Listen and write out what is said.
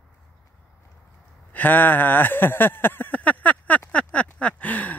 Ha ha.